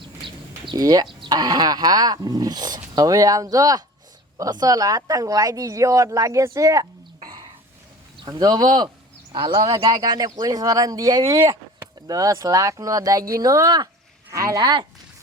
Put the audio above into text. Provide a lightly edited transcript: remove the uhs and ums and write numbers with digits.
એ આહા, હવે આમ જો અસલ આતંકવાદી જેવો જ લાગે છે. સમજો બો, હાલો હવે ગાય ગાને પોલીસ વાળાને દી આવી 10 લાખ નો દાગીનો. હાલ હાલ.